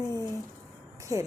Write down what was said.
มีเข็ม